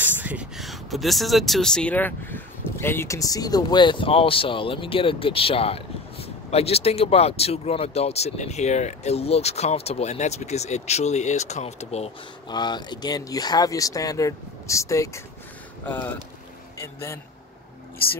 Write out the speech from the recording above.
But this is a two-seater, and you can see the width also. Let me get a good shot. Like, just think about two grown adults sitting in here. It looks comfortable, and that's because it truly is comfortable. Again, you have your standard stick, and then you see